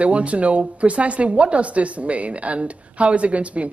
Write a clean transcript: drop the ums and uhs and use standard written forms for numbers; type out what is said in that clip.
They want to know precisely what does this mean and how is it going to be